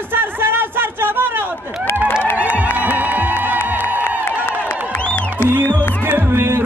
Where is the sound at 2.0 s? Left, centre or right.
Left.